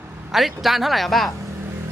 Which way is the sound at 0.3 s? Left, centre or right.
Centre.